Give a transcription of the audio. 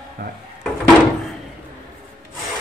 Ouais.